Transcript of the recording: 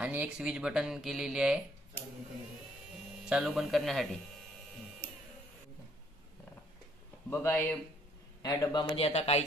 आणि एक switch button केलेली आहे चालू बंद करण्यासाठी. बघा, हे या डब्बामध्ये आता काही.